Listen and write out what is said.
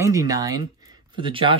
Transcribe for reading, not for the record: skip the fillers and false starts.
99 for the Josh.